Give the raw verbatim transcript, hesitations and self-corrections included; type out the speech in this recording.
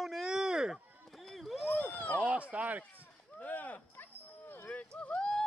Nu! Ja, starkt!